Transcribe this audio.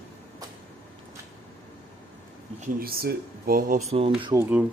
İkincisi Bauhaus'tan almış olduğum.